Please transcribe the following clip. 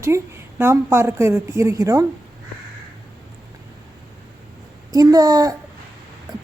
நாம் பார்க்க இருக்கிறோம். இந்த